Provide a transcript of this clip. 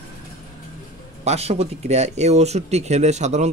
পার্শ্ব প্রতিক্রিয়া: এই ওষুধটি খেলে সাধারণত।